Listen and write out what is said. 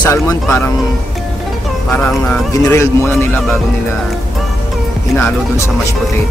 Salmon parang ginrilled muna nila bago nila hinalo dun sa mashed potato.